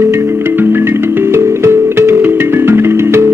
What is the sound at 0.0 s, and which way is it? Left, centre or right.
Music, right.